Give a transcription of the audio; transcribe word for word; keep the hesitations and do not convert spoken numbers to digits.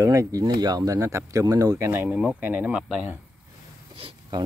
Nó chỉ nó dòm lên, nó tập trung nó nuôi cây này, mai mốt cây này nó mập đây ha. Còn.